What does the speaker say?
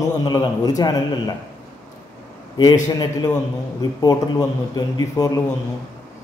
എന്നുള്ളതാണ്. ഒരു ചാനലിലല്ല, ഏഷ്യാനെറ്റിൽ വന്നു, റിപ്പോർട്ടറിൽ വന്നു, 24-ൽ വന്നു.